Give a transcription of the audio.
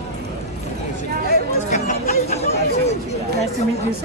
Nice to meet you.